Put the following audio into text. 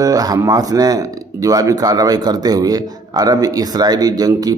Hamas ने जवाबी कार्रवाई करते हुए अरब इसराइली जंग की।